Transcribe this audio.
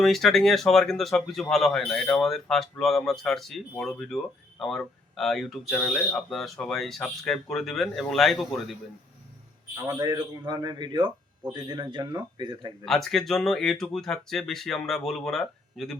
Starting এ সবার কিন্তু সবকিছু ভালো হয় না। এটা আমাদের ফার্স্ট ব্লগ আমরা ছাড়ছি, বড় ভিডিও আমার ইউটিউব চ্যানেলে। আপনারা সবাই সাবস্ক্রাইব করে দিবেন এবং লাইকও করে দিবেন। আমাদের এরকম ধরনের ভিডিও প্রতিদিনের জন্য পেতে থাকবেন। আজকের জন্য এইটুকুই থাকছে, বেশি আমরা বলবো না। যদি।